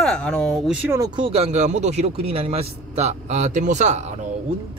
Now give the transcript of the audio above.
後ろの空間がもっと広くになりました。でもさ、運